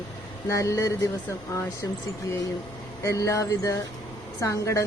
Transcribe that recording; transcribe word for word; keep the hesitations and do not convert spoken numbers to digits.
നല്ലൊരു ദിവസം ആശംസിക്കുകയും എല്ലാവിധ സങ്കട.